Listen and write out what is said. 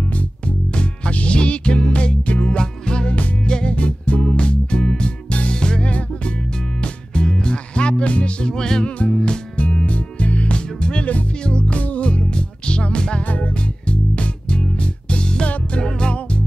how she can make it right, yeah. Yeah. Happiness is when you really feel good about somebody. There's nothing wrong.